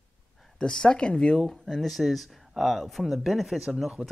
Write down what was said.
The second view, and this is from the benefits of Nukhbat